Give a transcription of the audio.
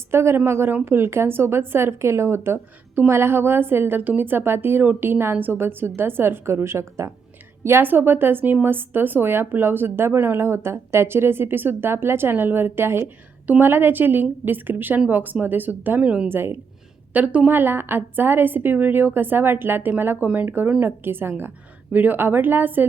मस्त गरमागरम फुलक्यांसोबत सर्व केलं होतं. तुम्हाला हवं असेल तर तुम्ही चपाती, रोटी, नानसोबतसुद्धा सर्व करू शकता. यासोबतच मी मस्त सोया पुलावसुद्धा बनवला होता. त्याची रेसिपीसुद्धा आपल्या चॅनलवरती आहे. तुम्हाला त्याची लिंक डिस्क्रिप्शन बॉक्समध्ये सुद्धा मिळून जाईल. तर तुम्हाला आजचा हा रेसिपी व्हिडिओ कसा वाटला ते मला कमेंट करून नक्की सांगा. व्हिडिओ आवडला असेल.